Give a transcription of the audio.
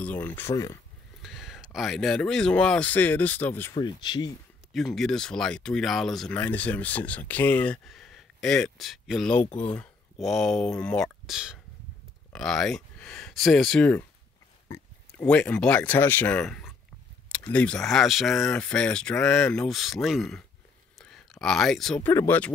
On trim. All right, now the reason why I said this stuff is pretty cheap, you can get this for like $3.97 a can at your local Walmart. All right, says here, wet and black tie shine, leaves a high shine, fast drying, no sling. All right, so pretty much.